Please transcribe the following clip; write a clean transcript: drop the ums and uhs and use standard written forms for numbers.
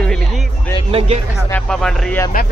मिल गई नंगे। स्नैपा बन रही है। मैं।